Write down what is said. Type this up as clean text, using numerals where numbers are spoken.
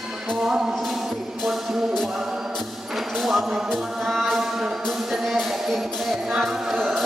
ขอให้ชีวิตคนชั่ว ไม่ชั่วไม่กลัวตายมึงจะแน่เก่งแค่ไหน